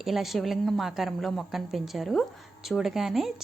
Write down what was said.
ఇలా శివలింగం ఆకారంలో మొక్కను పెంచారు. చూడగానే.